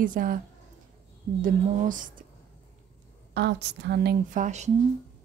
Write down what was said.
These are the most outstanding fashion.